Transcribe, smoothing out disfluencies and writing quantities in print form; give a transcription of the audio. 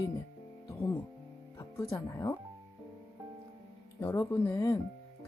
우리는 너무 바쁘잖아요. 여러분은